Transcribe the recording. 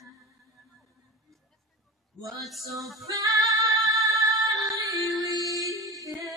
What so proudly we hailed.